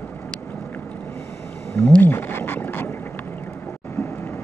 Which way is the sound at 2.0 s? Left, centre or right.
Left.